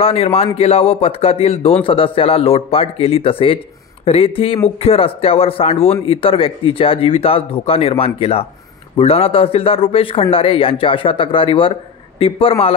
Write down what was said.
निर्माण केला व पथकातील दोन सदस्याला लोटपाट केली, तसेच रेती मुख्य रस्त्यावर सांडवून इतर व्यक्तीच्या जीवितास धोका निर्माण केला. बुलढाणा तहसीलदार रुपेश खंडारे यांच्या अशा तक्रारीवर टिप्पर मालक.